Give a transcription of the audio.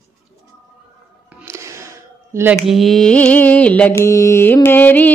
लगी लगी मेरी।